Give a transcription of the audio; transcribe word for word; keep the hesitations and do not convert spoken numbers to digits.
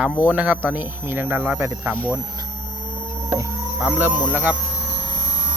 โวลต์นะครับ ตอนนี้มีแรงดัน ร้อยแปดสิบสาม โวลต์ นี่ปั๊มเริ่มหมุนแล้วครับ